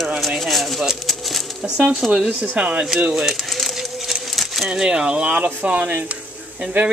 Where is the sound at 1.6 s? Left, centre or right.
Right.